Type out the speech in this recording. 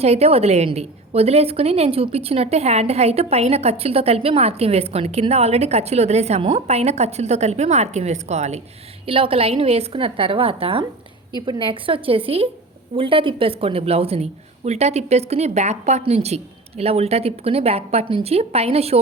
అయితే వదిలేయండి. వదిలేసుకుని నేను చూపించినట్టు హ్యాండ్ హైట్ పైన ఖర్చులతో కలిపి మార్కింగ్ వేసుకోండి. కింద ఆల్రెడీ ఖర్చులు వదిలేసాము, పైన ఖర్చులతో కలిపి మార్కింగ్ వేసుకోవాలి. ఇలా ఒక లైన్ వేసుకున్న తర్వాత ఇప్పుడు నెక్స్ట్ వచ్చేసి ఉల్టా తిప్పేసుకోండి బ్లౌజ్ని. ఉల్టా తిప్పేసుకుని బ్యాక్ పార్ట్ నుంచి ఇలా ఉల్టా తిప్పుకుని బ్యాక్ పార్ట్ నుంచి పైన.